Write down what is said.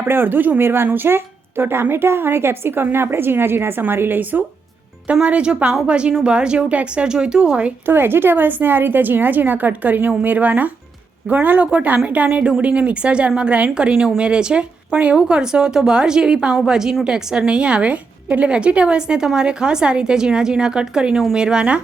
આપણે અડધું જ ઉમેરવાનું છે. તો ટામેટાં અને કેપ્સિકમને આપણે ઝીણા ઝીણા સમારી લઈશું. તમારે જો પાઉંભાજીનું બહાર જેવું ટેક્સચર જોઈતું હોય તો વેજીટેબલ્સને આ રીતે ઝીણા ઝીણા કટ કરીને ઉમેરવાના. ઘણા લોકો ટામેટાને ડુંગળીને મિક્સર જારમાં ગ્રાઇન્ડ કરીને ઉમેરે છે, પણ એવું કરશો તો બહાર જેવી પાઉંભાજીનું ટેક્સચર નહીં આવે. એટલે વેજીટેબલ્સને તમારે ખાસ આ રીતે ઝીણા ઝીણા કટ કરીને ઉમેરવાના.